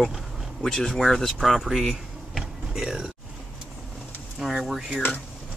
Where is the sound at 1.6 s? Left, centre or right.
Centre.